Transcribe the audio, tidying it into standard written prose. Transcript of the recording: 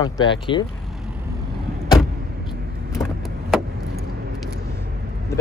Trunk back here. The